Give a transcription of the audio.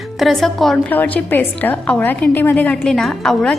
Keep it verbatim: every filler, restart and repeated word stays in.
तर असं कॉर्नफ्लॉवरची पेस्ट आवळा कँडीमध्ये घातली ना, आवळा.